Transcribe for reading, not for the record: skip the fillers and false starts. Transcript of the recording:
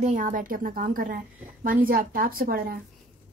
यहाँ बैठ के अपना काम कर रहे हैं। मान लीजिए आप टैब से पढ़ रहे हैं।